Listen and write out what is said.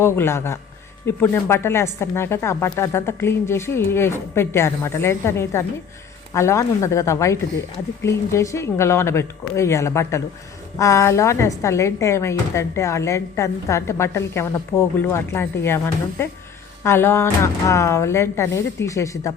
పోగులాగా. ఇప్పుడు నేను బట్టలు వేస్తున్నా కదా, ఆ బట్ట అదంతా క్లీన్ చేసి పెట్టాను అనమాట. లెంట్ అనేది అన్ని ఆ లోన్ ఉన్నది కదా వైట్ది, అది క్లీన్ చేసి ఇంకా లోన వేయాలి బట్టలు. ఆ లోన వేస్తే ఆ లెంట్ ఏమయ్యిద్దంటే ఆ లెంట్ అంతా అంటే బట్టలకి ఏమన్నా పోగులు అట్లాంటివి ఏమన్నా ఉంటే ఆ లోన ఆ లెంట్ అనేది తీసేసిద్ది.